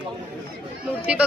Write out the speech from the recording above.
मूर्ती.